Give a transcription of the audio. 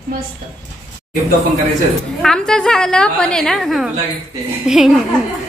मस्त. Gift open करायचं. आमचं झालं पण आहे ना. तुला गिफ्ट आहे.